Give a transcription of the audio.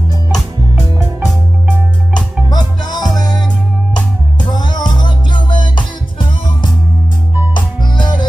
But darling, try hard to make it through. Let